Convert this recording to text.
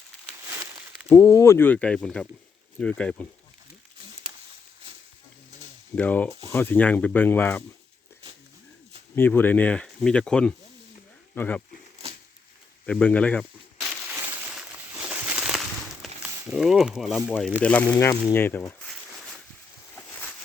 ปูนอยู่ไกลพุ่นครับ อยู่ไกลพุ่น เดี๋ยวเฮาสิย่างไปเบิ่งว่า มีผู้ใดเนี่ยมีจักคน เนาะครับ ไปเบิ่งกันเลยครับ โอ้ลำอ้อยมีแต่ลำงามๆใหญ่ๆแต่ว่า